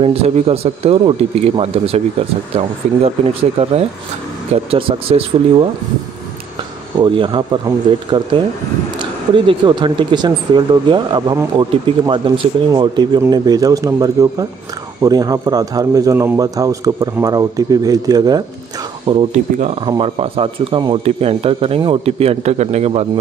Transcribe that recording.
से भी कर सकते हैं और OTP के माध्यम से भी कर सकते हैं। हम फिंगरप्रिंट से कर रहे हैं। कैप्चर सक्सेसफुली हुआ और यहाँ पर हम वेट करते हैं और ये देखिए ऑथेंटिकेशन फेल्ड हो गया। अब हम OTP के माध्यम से करेंगे। OTP हमने भेजा उस नंबर के ऊपर और यहाँ पर आधार में जो नंबर था उसके ऊपर हमारा OTP भेज दिया गया और OTP का हमारे पास आ चुका। हम OTP enter करेंगे। OTP enter करने के बाद में।